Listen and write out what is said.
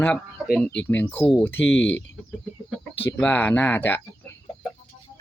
นะครับ เป็นอีกหนึ่งคู่ที่ คิดว่าน่าจะ